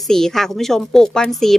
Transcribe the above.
สีค่ะคุณผู้ชม ปลูกบอนสี